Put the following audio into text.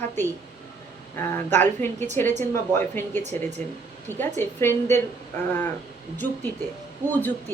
হাতেই গার্লফ্রেন্ডকে ছেড়েছেন বা বয়ফ্রেন্ডকে ছেড়েছেন, ঠিক আছে, ফ্রেন্ডদের যুক্তিতে, কুযুক্তি।